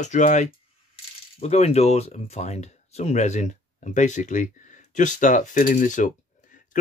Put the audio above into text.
It's dry. We'll go indoors and find some resin and basically just start filling this up. It's going